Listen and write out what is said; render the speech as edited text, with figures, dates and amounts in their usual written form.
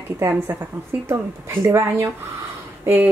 Aquí está mi zafaconcito, mi papel de baño.